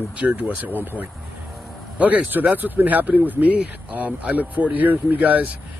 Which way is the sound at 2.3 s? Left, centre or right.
Right.